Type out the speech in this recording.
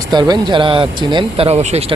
বুঝতে পারবেন। যারা চিনেন তারা অবশ্যই।